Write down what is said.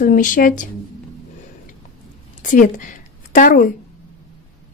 Совмещать цвет. Второй.